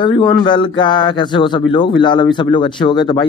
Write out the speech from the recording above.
Everyone welcome, कैसे हो सभी लोग? फिलहाल अभी सभी लोग अच्छे हो गए। तो भाई।